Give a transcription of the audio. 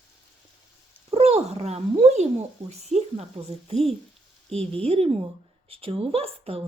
Програмуємо усіх на позитив і віримо, що у вас та у